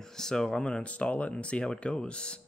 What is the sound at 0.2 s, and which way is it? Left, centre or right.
Speech, centre.